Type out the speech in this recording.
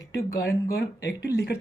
একটু গরম গরম একটু লিকার।